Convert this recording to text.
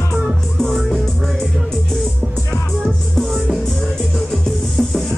Rastafarian reggae junkie trip. Rastafarian reggae junkie trip.